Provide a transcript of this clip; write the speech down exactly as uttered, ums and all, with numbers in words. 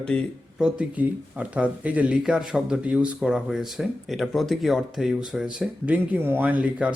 প্রতীকী, অর্থাৎ এই যে লিকার শব্দটি ইউজ করা হয়েছে, এটা প্রতীকী অর্থে ইউজ হয়েছে। Drinking wine, liquor.